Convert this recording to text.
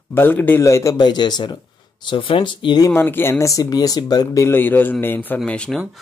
Bulk డీల్లో అయితే by చేశారు. So friends, ఇది మనకి NSE BSE bulk డీల్లో ఈరోజు ఉండే ఇన్ఫర్మేషన్.